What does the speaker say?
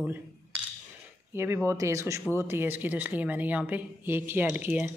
ये भी बहुत तेज़ खुशबू होती है इसकी, तो इसलिए मैंने यहाँ पे एक ही ऐड किया है।